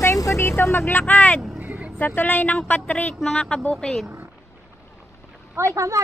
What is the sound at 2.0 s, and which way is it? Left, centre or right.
A woman's voice, left.